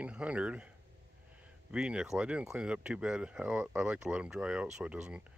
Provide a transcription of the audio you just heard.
100 VNickel. I didn't clean it up too bad. I like to let them dry out so it doesn't